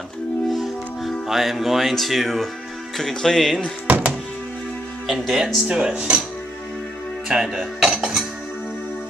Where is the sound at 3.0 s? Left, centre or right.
Centre.